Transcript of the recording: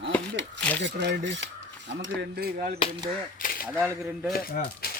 ഉണ്ട്. നിങ്ങൾക്ക് എത്ര ആളുണ്ട്? നമുക്ക് 2, ഇയാൾക്ക് 2, അതാൾക്ക് 2. ആ.